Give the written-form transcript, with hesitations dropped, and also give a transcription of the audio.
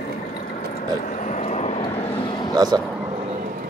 Allez. Sasa.